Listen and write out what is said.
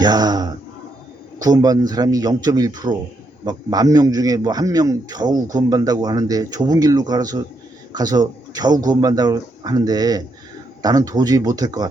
야, 구원받는 사람이 0.1%, 막 10,000명 중에 뭐 한 명 겨우 구원받는다고 하는데, 좁은 길로 가서 겨우 구원받는다고 하는데 나는 도저히 못할 것 같다.